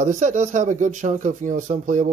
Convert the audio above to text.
The set does have a good chunk of, you know, some playable